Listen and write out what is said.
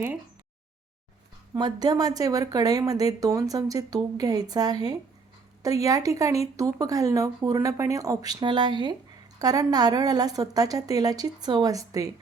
मध्यम आचेवर कढईमध्ये 2 चमचे तूप घ्यायचं आहे. तर या ठिकाणी तूप घालणं पूर्णपणे ऑप्शनल आहे, कारण नारळाला स्वतःच्या तेलाची चव असते.